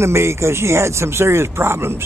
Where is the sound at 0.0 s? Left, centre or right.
Right.